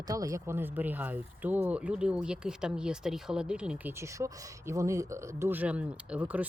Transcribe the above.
Питала, як вони зберігають. То люди, у яких там є старі холодильники чи що, і вони дуже використовують.